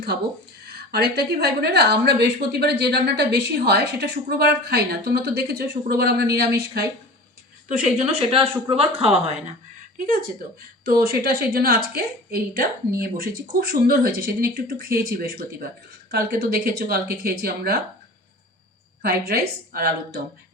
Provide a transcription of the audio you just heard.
খাবো। আরেকটা কি ভাই বোনেরা, আমরা বৃহস্পতিবারে যে রান্নাটা বেশি হয় সেটা শুক্রবার আর খাই না। তোমরা তো দেখেছো শুক্রবার আমরা নিরামিষ খাই, তো সেই জন্য সেটা শুক্রবার খাওয়া হয় না, ঠিক আছে? তো তো সেটা সেই জন্য আজকে এইটা নিয়ে বসেছি। খুব সুন্দর হয়েছে, সেদিন একটু একটু খেয়েছি বৃহস্পতিবার। কালকে তো দেখেছো, কালকে খেয়েছি আমরা ফ্রাইড রাইস আর আলুর দম।